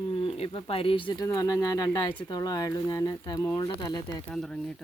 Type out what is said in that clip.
ഇപ്പോൾ പരീക്ഷിച്ചിട്ടെന്ന് പറഞ്ഞാൽ ഞാൻ രണ്ടാഴ്ചത്തോളം ആയുള്ളൂ ഞാൻ മോളുടെ തലയിൽ തേക്കാൻ തുടങ്ങിയിട്ട്.